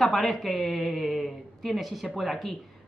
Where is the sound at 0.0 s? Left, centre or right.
Centre.